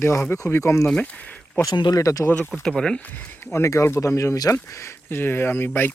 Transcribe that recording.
দেওয়া হবে খুবই কম দামে। পছন্দ হলে এটা যোগাযোগ করতে পারেন। অনেকে অল্প দামি জমি চান, যে আমি বাইক।